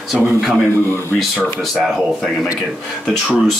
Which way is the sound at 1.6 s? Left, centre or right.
Centre.